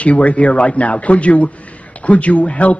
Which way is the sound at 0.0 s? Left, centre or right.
Left.